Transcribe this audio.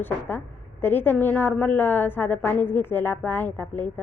शकता. तर इथं मी नॉर्मल साधं पाणीच घेतलेलं आहेत आपल्या इथं.